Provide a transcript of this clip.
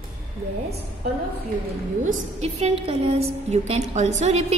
Yes, all of you will use different colors. You can also repeat.